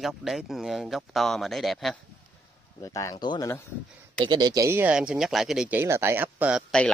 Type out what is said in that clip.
Gốc đế gốc to mà đế đẹp ha. Rồi tàn túa nữa nữa. Thì cái địa chỉ em xin nhắc lại cái địa chỉ là tại ấp Tây.